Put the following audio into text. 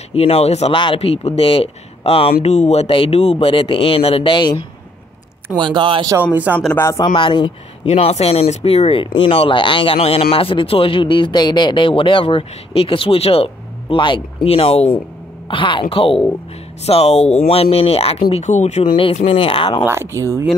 You know, it's a lot of people that do what they do, but at the end of the day, when God showed me something about somebody, you know what I'm saying, in the spirit, you know, like, I ain't got no animosity towards you this day, that day, whatever, it could switch up like, you know, hot and cold. So one minute I can be cool with you, the next minute I don't like you, you